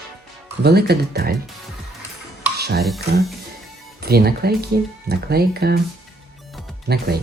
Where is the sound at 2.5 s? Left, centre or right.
Right.